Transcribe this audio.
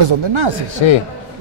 Es donde nace. Sí.